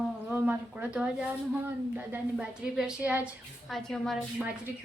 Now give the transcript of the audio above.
હવે મારે લુગડો ધોવા જવાનું હોય અને દાદાની બાજરી પહેરશે આજ. આજે અમારે બાજરી.